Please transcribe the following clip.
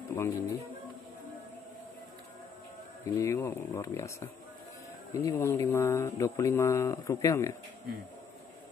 Uang ini wow, luar biasa. Ini uang 25 rupiah ya.